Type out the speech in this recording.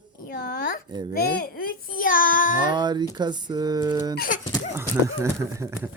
Ya. Evet. Ve 3 ya. Harikasın.